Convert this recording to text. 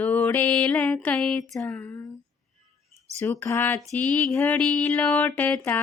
सोडेल कैचा. सुखाची घडी लोटता.